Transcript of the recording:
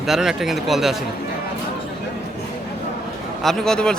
দারুণ একটা কিন্তু কল দেওয়া ছিল। আপনি কত বলছেন?